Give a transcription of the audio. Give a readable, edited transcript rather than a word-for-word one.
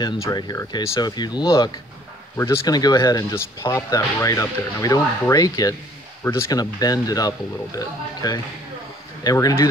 Pins right here, okay? So if you look, we're just gonna go ahead and just pop that right up there. Now we don't break it, we're just gonna bend it up a little bit, okay? And we're gonna do